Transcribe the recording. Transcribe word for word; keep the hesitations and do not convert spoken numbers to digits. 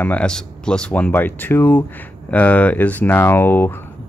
S plus one by two uh, is now.